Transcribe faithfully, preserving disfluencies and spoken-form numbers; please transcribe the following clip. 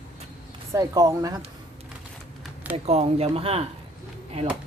ใส่กรองนะครับ ใส่กรองยามาฮ่า Aerox.